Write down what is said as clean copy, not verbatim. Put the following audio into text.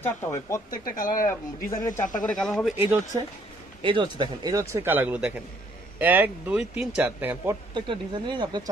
চারটা হবে, প্রত্যেকটা কালার ডিজাইনের চারটা করে কালার হবে। এই যে হচ্ছে দেখেন, এই যে হচ্ছে কালারগুলো দেখেন, 1 2 3 4, দেখেন প্রত্যেকটা ডিজাইনের আপনি।